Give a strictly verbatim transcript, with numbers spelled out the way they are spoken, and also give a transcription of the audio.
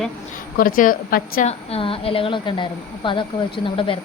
കുറച്ച് പച്ച ഇലകളൊക്കെ ഉണ്ടായിരുന്നു. അപ്പോൾ അതൊക്കെ വെച്ച് നമ്മുടെ.